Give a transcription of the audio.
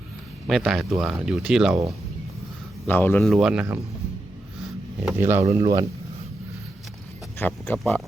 ไม่ตายตัวอยู่ที่เรา เราล้วนๆนะครับ อยู่ที่เราล้วนๆครับก็